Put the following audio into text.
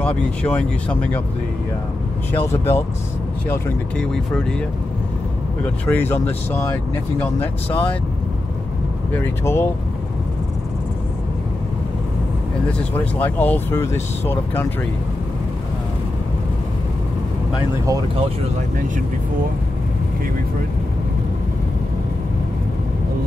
Driving and showing you something of the shelter belts sheltering the kiwi fruit here. We've got trees on this side, netting on that side, very tall. And this is what it's like all through this sort of country. Mainly horticulture, as I mentioned before, kiwi fruit. A